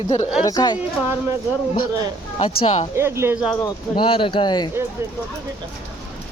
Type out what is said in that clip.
इधर रखा है? बाहर में घर उधर है। अच्छा. एक ले जाता हूँ. बाहर रखा है. एक देखो तो बेटा.